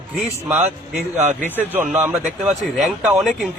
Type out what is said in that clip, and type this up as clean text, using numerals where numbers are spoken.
গ্রিসের জন্য আমরা দেখতে পাচ্ছি র্যাঙ্কটা অনেক।